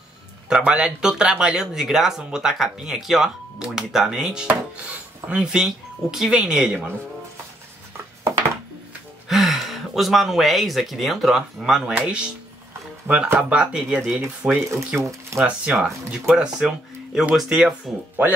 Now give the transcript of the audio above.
Tô trabalhando de graça, vamos botar a capinha aqui, ó, bonitamente. Enfim, o que vem nele, mano? Os manuais aqui dentro, ó, manuais. Mano, a bateria dele foi o que eu, assim, ó, de coração, eu gostei a full. Olha.